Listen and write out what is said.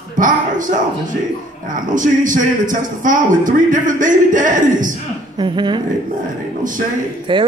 By herself. And I know she ain't ashamed to testify with 3 different baby daddies. Mm-hmm. Amen. Ain't no shame.